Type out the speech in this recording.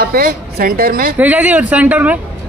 पे सेंटर में। तेजा जी सेंटर में।